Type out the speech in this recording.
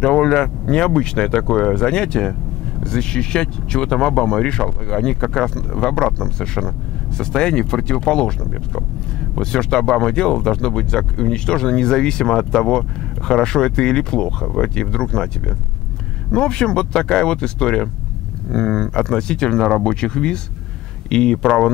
Довольно необычное такое занятие — защищать, чего там Обама решал. Они как раз в обратном совершенно состоянии, в противоположном, я бы сказал. Вот все, что Обама делал, должно быть уничтожено, независимо от того, хорошо это или плохо. Вот и вдруг на тебе. Ну, в общем, вот такая вот история относительно рабочих виз и права.